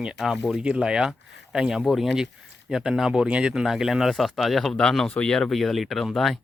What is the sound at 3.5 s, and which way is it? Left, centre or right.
Speech, centre.